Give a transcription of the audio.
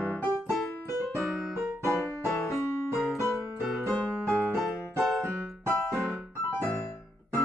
(no speech)